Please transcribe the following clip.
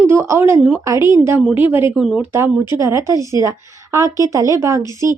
ಎಂದು ಅವಳನ್ನು ಅಡಿಯಿಂದ ಮುಡಿವರೆಗೂ ನೋಡ್ತಾ ಮುಜುಗರ ತರಿಸಿದ. ಆಕೆ ತಲೆ ಬಾಗಿಸಿ.